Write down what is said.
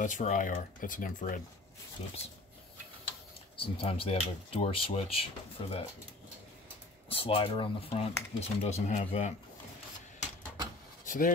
That's for IR. That's an infrared. Oops. Sometimes they have a door switch for that slider on the front. This one doesn't have that. So there.